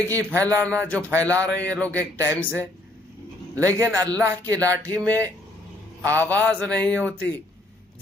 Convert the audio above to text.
फैलाना जो फैला रहे हैं ये लोग एक टाइम से, लेकिन अल्लाह की लाठी में आवाज़ नहीं होती।